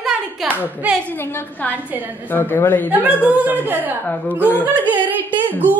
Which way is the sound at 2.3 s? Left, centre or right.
Left.